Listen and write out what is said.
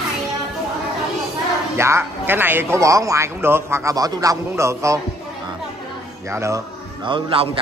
Dạ, cái này cô bỏ ngoài cũng được, hoặc là bỏ tủ đông cũng được cô. Dạ được. Để tủ đông.